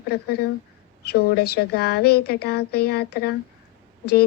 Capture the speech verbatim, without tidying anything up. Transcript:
प्रखर. षोडश गावे तटाक यात्रा. जे.